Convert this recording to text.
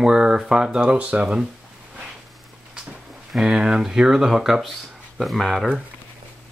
Firmware 5.07, and here are the hookups that matter.